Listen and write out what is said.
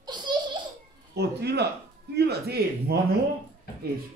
Ott ül az én manóm, és